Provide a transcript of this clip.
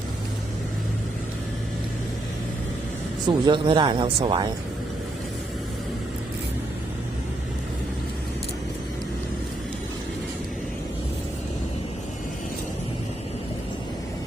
สู้เยอะไม่ได้นะครับ สวาย